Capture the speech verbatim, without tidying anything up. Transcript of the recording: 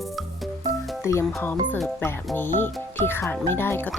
เตรียมพร้อมเสิร์ฟแบบนี้ที่ขาดไม่ได้ก็